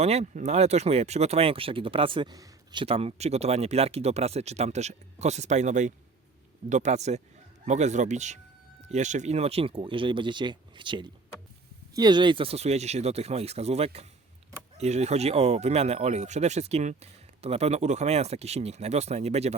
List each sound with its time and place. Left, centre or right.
0.0 s speech: right